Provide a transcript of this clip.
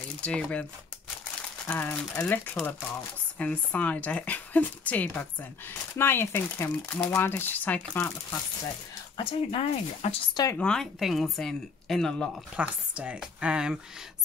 Do with a littler box inside it with the tea bags in. Now you're thinking, well, why did you take them out the plastic? I don't know. I just don't like things in a lot of plastic.